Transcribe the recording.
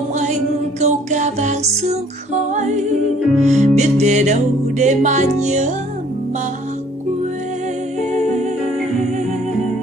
Anh câu ca vàng sương khói, biết về đâu để mà nhớ mà quên.